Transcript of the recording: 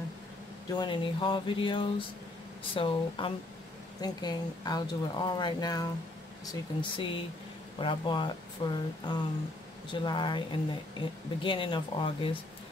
Doing any haul videos, so I'm thinking I'll do it all right now so you can see what I bought for July and the beginning of August.